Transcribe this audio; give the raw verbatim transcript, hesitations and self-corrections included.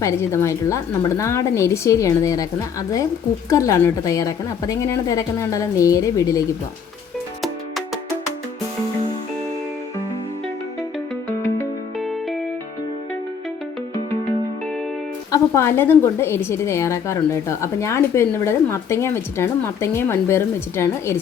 പരിചിതമായിട്ടുള്ള നമ്മുടെ നാടൻ എരിശ്ശേരിയാണ് തയ്യാറാക്കുന്നത്. അത് കുക്കറിലാണ് കേട്ടോ തയ്യാറാക്കുന്നത്. അപ്പോൾ അതെങ്ങനെയാണ് തയ്യാറാക്കുന്നത് കണ്ടാലും നേരെ വീട്ടിലേക്ക് പോകാം. അപ്പോൾ പലതും കൊണ്ട് എരിശ്ശേരി തയ്യാറാക്കാറുണ്ട് കേട്ടോ. അപ്പോൾ ഞാനിപ്പോൾ ഇന്നിവിടെ മത്തങ്ങ വെച്ചിട്ടാണ്, മത്തങ്ങയും വൻപയറും വെച്ചിട്ടാണ്.